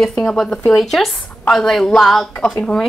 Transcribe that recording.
You think about the villagers? Are they lack of information?